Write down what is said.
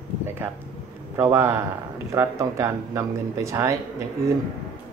นะครับ เพราะว่ารัฐต้องการนำเงินไปใช้อย่างอื่น